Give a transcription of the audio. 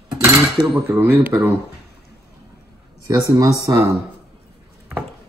Yo no quiero para que lo miren, pero se hace más.